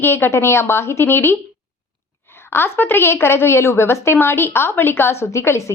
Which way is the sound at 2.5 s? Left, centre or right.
Left.